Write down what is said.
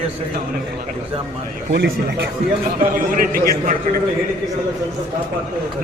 Exam ಮಾತ್ರ. Police ಇಲಾಖೆ. ಹೇಳಿಕೆಗಳೆಲ್ಲ ಸ್ವಲ್ಪ ಸ್ಟಾಪ್ ಆಗ್ತಾ ಇದೆ.